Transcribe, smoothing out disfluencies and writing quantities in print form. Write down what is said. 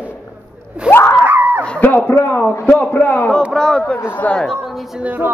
Топ раунд, топ раунд. Топ раунд побеждает.